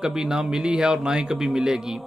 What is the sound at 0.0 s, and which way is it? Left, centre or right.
Speech, centre.